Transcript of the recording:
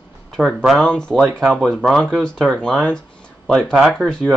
Turek Browns, Light Cowboys Broncos, Turek Lions, Light Packers. You